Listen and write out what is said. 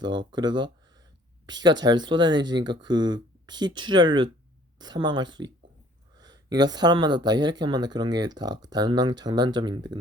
그래서 피가 잘 쏟아내지니까 그 피 출혈로 사망할 수 있고. 그러니까 사람마다 다 혈액형마다 그런 게 다 장단점이.